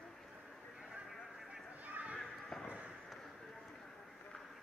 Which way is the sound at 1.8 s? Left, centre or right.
Right.